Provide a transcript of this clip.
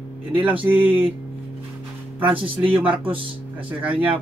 Hindi lang si Francis Leo Marcos kasi kanya.